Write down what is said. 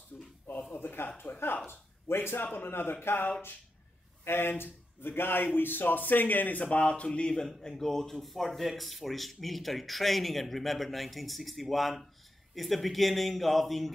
of the Catway house. Wakes up on another couch, and the guy we saw singing is about to leave and go to Fort Dix for his military training. And remember, 1961 is the beginning of the